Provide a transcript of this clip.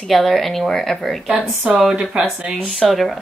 Together anywhere ever again. That's so depressing. So depressing.